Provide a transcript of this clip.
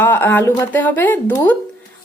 আলু ভাতে হবে দুধ।